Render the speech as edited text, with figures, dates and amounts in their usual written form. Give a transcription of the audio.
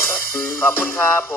ขอบคุณครับผม